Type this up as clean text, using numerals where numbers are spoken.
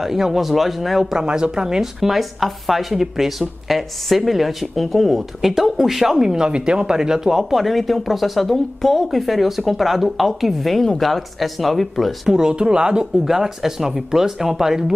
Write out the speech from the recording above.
Em algumas lojas, né, ou para mais ou para menos, mas a faixa de preço é semelhante um com o outro. Então o Xiaomi Mi 9T é um aparelho atual, porém ele tem um processador um pouco inferior se comparado ao que vem no Galaxy S9 Plus. Por outro lado, o Galaxy S9 Plus é um aparelho do